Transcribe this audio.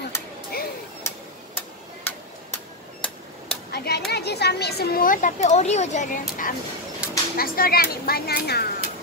Adriana just ambil semua, tapi Oreo je ada tak ambil. Lepas tu ada ambil banana.